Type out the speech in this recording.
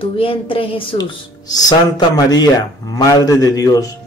Tu vientre Jesús. Santa María, Madre de Dios,